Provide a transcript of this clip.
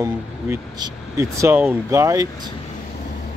With its own guide.